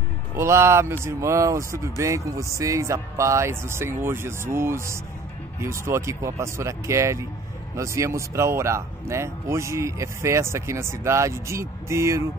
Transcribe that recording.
Olá, meus irmãos, tudo bem com vocês? A paz do Senhor Jesus. Eu estou aqui com a pastora Kelly. Nós viemos para orar, né? Hoje é festa aqui na cidade, o dia inteiro.